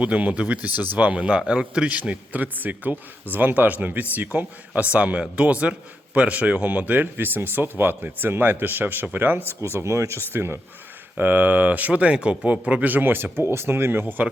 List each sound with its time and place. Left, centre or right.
0.0 s a man's voice: centre